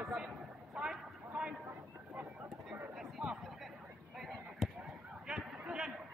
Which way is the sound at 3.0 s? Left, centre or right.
Centre.